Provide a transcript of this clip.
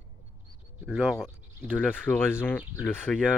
Lors de la floraison, le feuillage